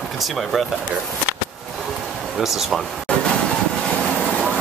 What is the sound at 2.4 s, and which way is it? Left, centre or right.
Speech, centre.